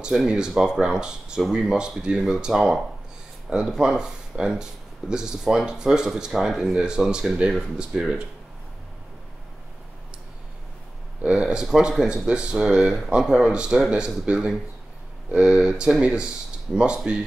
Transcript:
10 meters above ground, so we must be dealing with a tower. And at the point of, and this is the first of its kind in southern Scandinavia from this period. As a consequence of this unparalleled sturdiness of the building, 10 meters must be